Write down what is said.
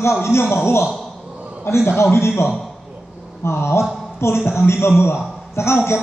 较有营养无？有无？啊，恁逐工有去啉无？啊，我报恁逐工啉好无啊？逐工有。